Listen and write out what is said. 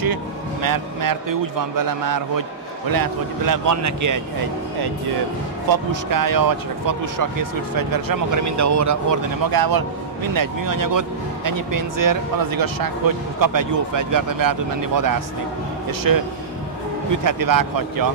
Mert ő úgy van vele már, hogy lehet, hogy van neki egy fapuskája, vagy csak fatussal készült fegyver, és nem akarja mindenhol hordani magával, vinne egy műanyagot, ennyi pénzért az az igazság, hogy kap egy jó fegyvert, amivel el tud menni vadászni. És ütheti, vághatja.